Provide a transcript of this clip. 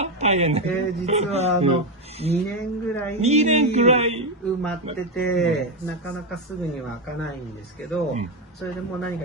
大変だ。実は2年ぐらい 2年くらい埋まってて、なかなかすぐには開かないんですけど、それでも何か。